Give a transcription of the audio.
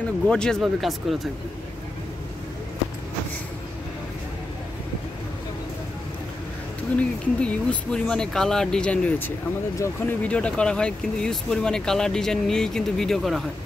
কিন্তু গর্জিয়াসভাবে কাজ করা থাকবে। তো কিন্তু ইউজ পরিমাণে কালার ডিজাইন রয়েছে। আমাদের যখনই ভিডিওটা করা হয় কিন্তু ইউজ পরিমাণে কালার ডিজাইন নিয়েই কিন্তু ভিডিও করা হয়।